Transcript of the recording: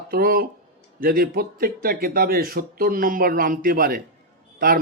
ছাত্র যদি প্রত্যেকটা কেতাবে 70 নম্বর আনতে পারে, তার।